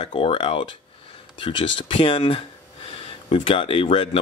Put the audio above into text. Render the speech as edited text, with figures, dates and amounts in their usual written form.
Or out through just a pin. We've got a red and a